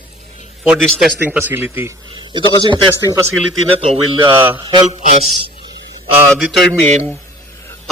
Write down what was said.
For this testing facility. Ito kasing testing facility na to will help us determine.